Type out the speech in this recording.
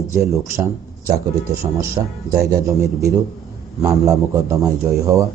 লোকসান, চাকরিতে সমস্যা, জায়গা জমির বিরোধ, মামলা মোকদ্দমায় জয়ী হওয়া।